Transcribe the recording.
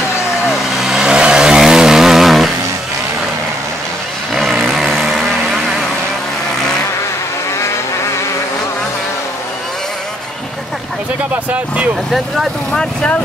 No sé què ha passat, tio. Ens hem trobat un Marshall.